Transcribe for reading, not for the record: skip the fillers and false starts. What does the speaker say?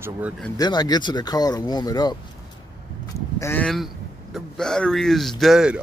To work, and then I get to the car to warm it up, and the battery is dead.